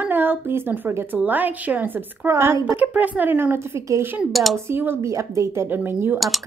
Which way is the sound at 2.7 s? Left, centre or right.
Right.